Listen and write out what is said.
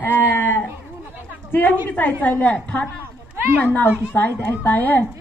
Chi hung kichai chai le phat man nau kichai de ahitai e.